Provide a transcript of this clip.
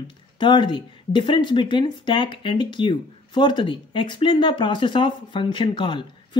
థర్డ్ది difference between stack and queue. ఫోర్త్ది explain the process of function call.